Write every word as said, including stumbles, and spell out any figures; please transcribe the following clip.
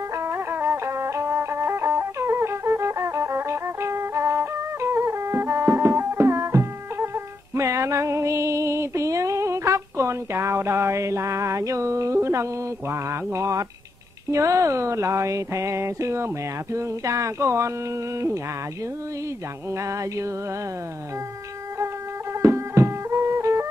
Mẹ nâng tiếng khóc con chào đời là như nâng quả ngọt, nhớ lời thề xưa mẹ thương cha con ngả dưới dặn dưa.